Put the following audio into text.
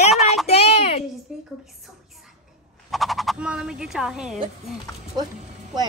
They're right there. They gonna be so excited. Come on, let me get y'all hands. What? Where?